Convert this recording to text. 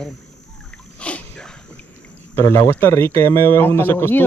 Pero el agua está rica, ya medio vez uno se acostumbra.